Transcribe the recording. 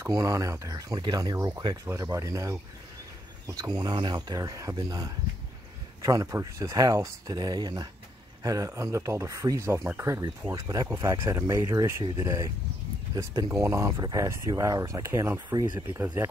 Going on out there? I just want to get on here real quick to let everybody know what's going on out there. I've been trying to purchase this house today, and I had to unlift all the freeze off my credit reports, but Equifax had a major issue today. It's been going on for the past few hours. I can't unfreeze it because the